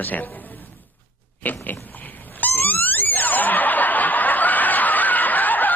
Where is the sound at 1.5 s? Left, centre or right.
Left.